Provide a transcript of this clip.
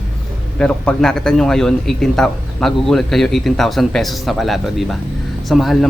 Pero pag nakita nyo ngayon, 18,000, magugulat kayo, 18,000 pesos na pala to, di ba? Sa mahal na